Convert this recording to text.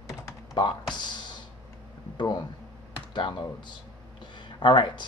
Box. Boom. Downloads. All right.